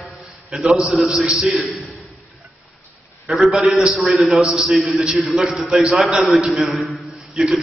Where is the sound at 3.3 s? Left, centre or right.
Centre.